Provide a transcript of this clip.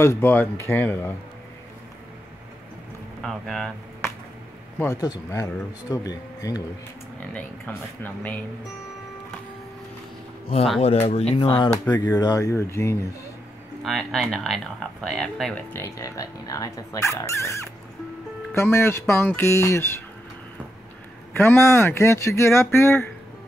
Was bought in Canada. Oh, God. Well, it doesn't matter. It'll still be English. And they ain't come with no manual. Well, Fine. Whatever. You know how to figure it out. You're a genius. I know how to play. I play with JJ, but, you know, I just like the artwork. Come here, Spunkies. Come on. Can't you get up here?